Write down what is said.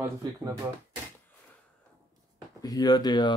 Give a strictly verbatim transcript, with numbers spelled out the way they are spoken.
Also vier Knöpfe. Hier der.